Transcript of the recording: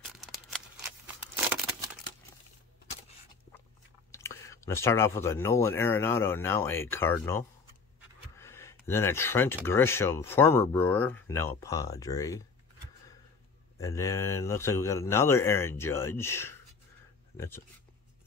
I'm going to start off with a Nolan Arenado, now a Cardinal. And then a Trent Grisham, former Brewer, now a Padre. And then looks like we got another Aaron Judge. That's